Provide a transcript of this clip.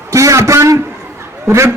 की आपण.